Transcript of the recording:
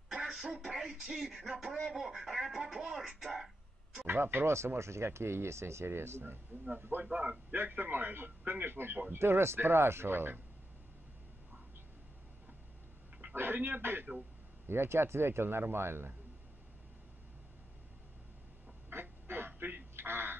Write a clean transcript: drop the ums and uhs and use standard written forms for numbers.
Прошу пройти на пробу Рапопорта. Вопросы, может быть, какие есть интересные? Так, як ти маєш? Конечно, бачу. Ты уже спрашивал. А ты не ответил. Я тебе ответил нормально. Вот, ты.